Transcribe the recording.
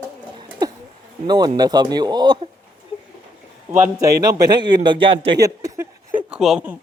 โน่นนะครับนี่โอ้ หวั่นใจนำไปทางอื่นดอกย่านจะเฮ็ด ความ